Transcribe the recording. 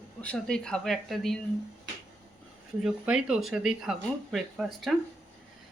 ওর সাথেই খাবো, একটা দিন সুযোগ পাই তো ওর সাথেই খাবো ব্রেকফাস্টটা।